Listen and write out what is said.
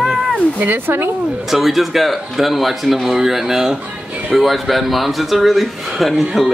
It is funny? So we just got done watching the movie right now. We watched Bad Moms. It's a really funny, hilarious.